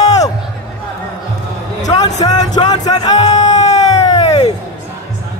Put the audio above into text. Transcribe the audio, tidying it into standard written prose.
Johnson, Johnson, hey!